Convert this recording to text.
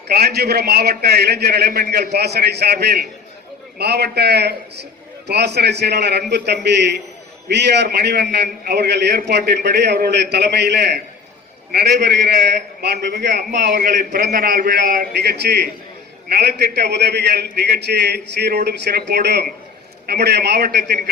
காஞ்சிபுரம் மாவட்ட இளைஞர் இளம்பெண்கள் பாசறை சார்பில் மாவட்ட பாசறை செயலாளர் அன்பு தம்பி VR Manivannan அவர்கள் ஏற்பாட்டின்படி அவருடைய தலைமையில நடைபெறுகிற மாண்புமிகு அம்மா அவர்களின் பிறந்த நாள் விழா நிகழ்ச்சி நலத்திட்ட உதவிகள் நிகழ்ச்சி சீரோடும் சிறப்போடும் நம்முடைய மாவட்டத்தின்.